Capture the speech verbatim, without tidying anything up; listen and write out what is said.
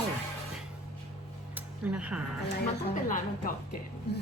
นี่นะคะ มันต้องเป็นร้านมันเก่าแก่